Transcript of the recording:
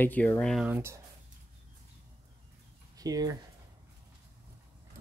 Take you around here.